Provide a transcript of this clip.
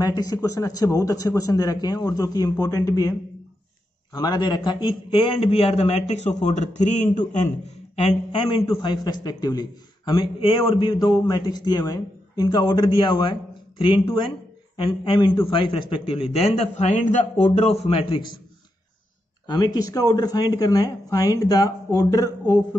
Matrix के question अच्छे, बहुत अच्छे क्वेश्चन दे रखे हैं और जो कि इंपॉर्टेंट भी है। हमारा दे रखा है if A and B are the matrix of order 3 into n and m into 5 respectively। हमें ए और बी दो मैट्रिक्स दिए हुए हैं, इनका ऑर्डर दिया हुआ है 3 into n and m into 5 respectively। Then the find the order of matrix। हमें किसका ऑर्डर फाइंड करना है? Find the order of।